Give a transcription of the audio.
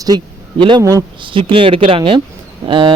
டிஸ்ட்ரிக்டில் 3 டிஸ்ட்ரிக்ட்லையும் எடுக்கிறாங்க.